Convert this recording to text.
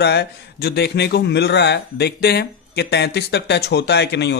रहा है जो देखने को मिल रहा है। देखते हैं कि 33 तक टच होता है कि नहीं होता।